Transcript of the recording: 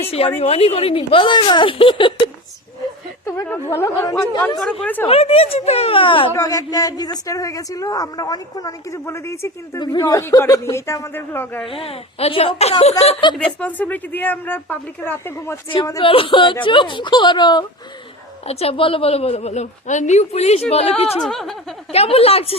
আমি অনই করিনি, বলো এবার। তোমরা একটু বলো। অন করো, করেছো? করে দিয়েছি তো এবার। একটু আগে একটা ডিজাস্টার হয়ে গেছিল, আমরা অনেকক্ষণ অনেক কিছু বলে দিয়েছি কিন্তু ভিডিও অনই করেনি। এটা আমাদের ব্লগার, হ্যাঁ। আচ্ছা। এর উপর আমরা রেসপন্সিবিলিটি দিয়ে আমরা পাবলিকের রাতে ঘুমাচ্ছি আমাদের করো, চুপ করো। আচ্ছা বলো বলো বলো বলো, নিউ পুলিশ, বলো কিছু, কেমন লাগছে?